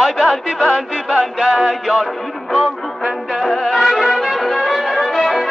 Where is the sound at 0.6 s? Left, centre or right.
Centre.